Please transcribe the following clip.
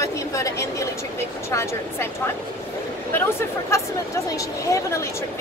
Both the inverter and the electric vehicle charger at the same time. But also for a customer that doesn't actually have an electric